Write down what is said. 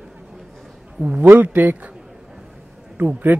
Will take to great.